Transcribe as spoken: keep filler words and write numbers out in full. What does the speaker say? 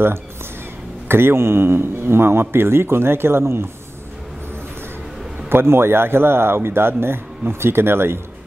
Ela cria um, uma, uma película, né, que ela não pode molhar, aquela umidade, né, não fica nela aí.